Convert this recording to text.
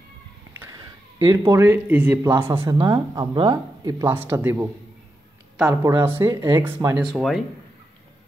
এরপরে এই যে প্লাস আছে না, আমরা এই প্লাসটা দেব। তারপরে আছে x minus Y.